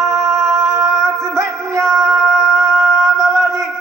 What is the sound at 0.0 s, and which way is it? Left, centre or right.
Music, right.